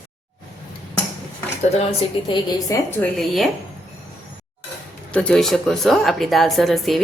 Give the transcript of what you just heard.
તો 3 સીટી થઈ ગઈ છે, જોઈ લઈએ. તો જોઈ શકો છો, આપણી દાળ સરસ એવી.